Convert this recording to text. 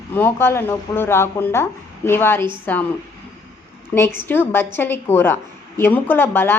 మోకాళ్ళ నొప్పులు రాకుండా నివారిస్తాము. నెక్స్ట్ బచ్చలి కూర ఎముకల బలాన్ని.